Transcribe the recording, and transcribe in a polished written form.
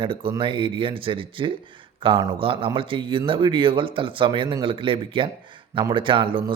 എടുക്കുന്ന ഏരിയ അനുസരിച്ച് കാണുക. നമ്മൾ ചെയ്യുന്ന വീഡിയോകൾ തത്സമയം നിങ്ങൾക്ക് ലഭിക്കാൻ നമ്മുടെ ചാനലൊന്ന്.